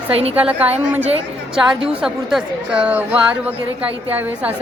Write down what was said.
सैनिकाला कायम म्हणजे 4 दिवसापुरतंच वार वगैरे काही त्यावेळेस असं.